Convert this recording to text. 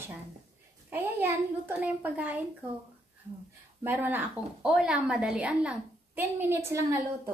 Yan. Kaya yan, luto na yung pagkain ko. Meron na akong ulam, madalian lang. 10 minutes lang naluto.